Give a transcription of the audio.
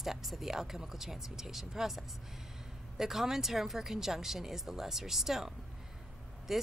Steps of the alchemical transmutation process. The common term for conjunction is the lesser stone. This